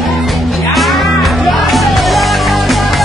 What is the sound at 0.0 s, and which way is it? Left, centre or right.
Music, centre.